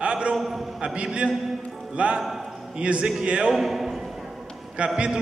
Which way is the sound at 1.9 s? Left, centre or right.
Right.